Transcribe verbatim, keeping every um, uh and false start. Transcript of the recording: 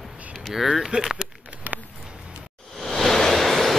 You hurt?